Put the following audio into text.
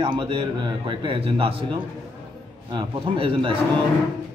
আমাদের কয়েকটা এজেন্ডা ছিল। প্রথম এজেন্ডা ছিল।